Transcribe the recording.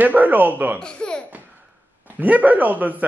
Niye böyle oldun? Niye böyle oldun sen?